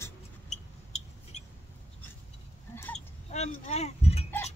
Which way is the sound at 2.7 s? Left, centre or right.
Centre.